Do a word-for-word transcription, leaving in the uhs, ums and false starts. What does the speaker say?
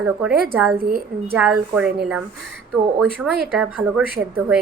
ভালো করে জাল দিয়ে জাল করে নিলাম। তো ওই সময় এটা ভালো করে সেদ্ধ হয়ে।